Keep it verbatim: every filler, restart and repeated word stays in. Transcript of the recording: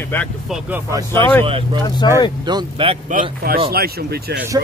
Back the fuck up, I slice your ass, bro. I'm sorry. Hey, don't back up, I slice your bitch ass.